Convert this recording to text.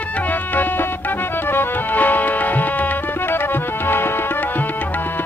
(no speech)